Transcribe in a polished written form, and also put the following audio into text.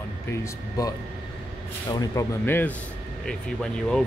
One piece, but the only problem is when you